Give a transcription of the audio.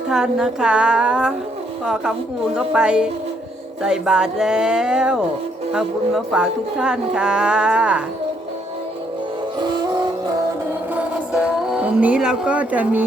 ท่านนะคะ พ่อคำคูณก็ไป ใส่บาตรแล้วเอาบุญมาฝากทุกท่านค่ะ ตรงนี้เราก็จะมี